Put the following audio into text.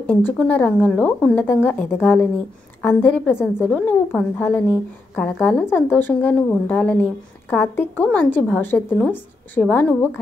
ఎంచుకున్న రంగంలో ఉన్నతంగా ఎదగాలని, అందరి ప్రశంసలు నువ్వు పొందాలని, కలకాలం సంతోషంగా నువ్వు ఉండాలని, కార్తిక్కు మంచి భవిష్యత్తును శివ నువ్వు.